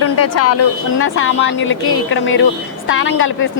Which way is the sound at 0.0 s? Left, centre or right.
Left.